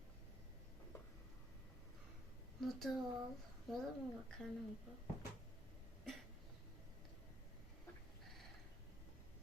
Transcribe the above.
Noodle. Noodle mu makarna mı bu?